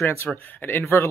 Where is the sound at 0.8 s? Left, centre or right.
Left.